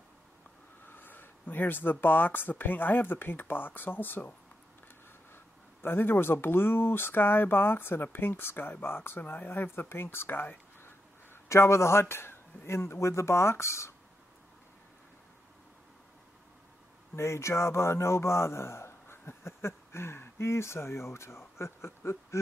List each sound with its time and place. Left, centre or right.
0.8 s speech: left
5.3 s speech: left
11.4 s a man's voice: left
17.1 s speech: left